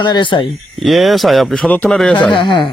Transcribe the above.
থানার SI. ASI, আপনি সদর থানার এএসআই? হ্যাঁ।